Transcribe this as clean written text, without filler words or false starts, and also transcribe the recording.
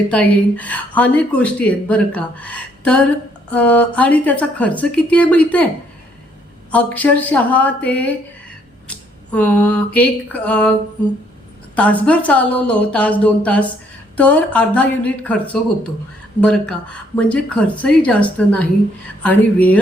घेता येईल. अनेक गोष्टी आहेत बरं का. तर आणि त्याचा खर्च किती आहे माहीत आहे? अक्षरशः ते एक तासभर चालवलं, तास 2 तास, तर अर्धा युनिट खर्च होतो बरं का. म्हणजे खर्चही जास्त नाही आणि वेळ.